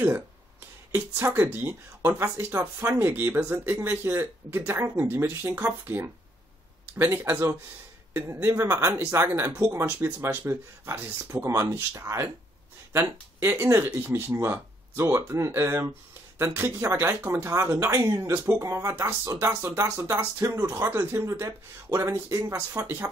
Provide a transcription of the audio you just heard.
Ich zocke die und was ich dort von mir gebe, sind irgendwelche Gedanken, die mir durch den Kopf gehen. Wenn ich also, nehmen wir mal an, ich sage in einem Pokémon-Spiel zum Beispiel, war dieses Pokémon nicht Stahl? Dann erinnere ich mich nur. So, dann kriege ich aber gleich Kommentare, nein, das Pokémon war das und das und das und das, Tim, du Trottel, Tim, du Depp. Oder wenn ich irgendwas von, ich habe